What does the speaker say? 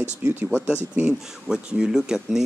Beauty. What does it mean when you look at nature?